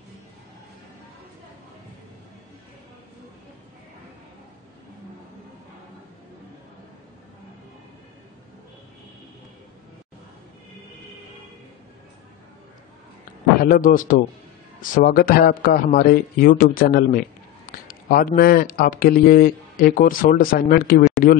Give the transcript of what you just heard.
Hello दोस्तों, स्वागत है आपका हमारे YouTube channel में। आज मैं आपके लिए एक और सोल्ड असाइनमेंट की वीडियो।